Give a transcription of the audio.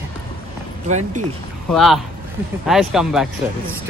20. Wow, nice comeback, sir.